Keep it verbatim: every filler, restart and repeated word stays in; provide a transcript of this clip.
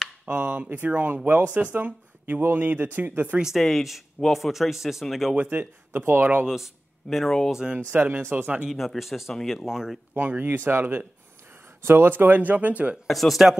Um, if you're on well system, you will need the two, the three-stage well filtration system to go with it to pull out all those minerals and sediments so it's not eating up your system. You get longer, longer use out of it. So let's go ahead and jump into it. So step